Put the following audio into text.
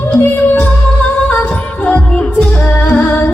ได้ว่า พระนิจา